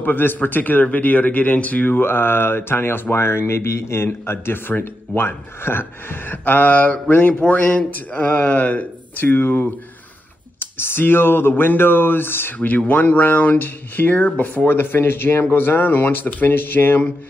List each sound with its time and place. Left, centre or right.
0.0 s speech: left
1.9 s speech: left
9.2 s speech: left
12.5 s speech: left